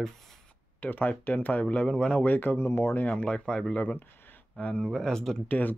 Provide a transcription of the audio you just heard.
5'10", 5'11. When I wake up in the morning, I'm like 5'11, and as the days